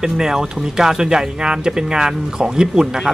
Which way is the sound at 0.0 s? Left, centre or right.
Centre.